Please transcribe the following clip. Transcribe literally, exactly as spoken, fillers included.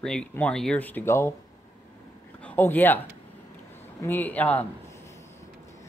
Three more years to go. Oh, yeah. Let me, um...